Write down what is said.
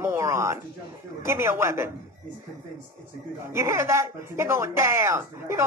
Moron. Give me a weapon. You hear that? You're going down. You're going.